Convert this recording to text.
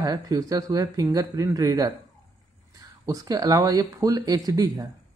है फीचर्स वो है फिंगरप्रिंट रीडर। उसके अलावा ये फुल HD है।